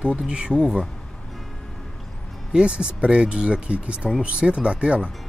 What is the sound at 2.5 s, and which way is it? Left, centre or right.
Speech, right.